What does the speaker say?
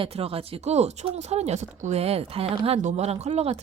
들어가지고 총 36구의 다양한 노멀한 컬러가.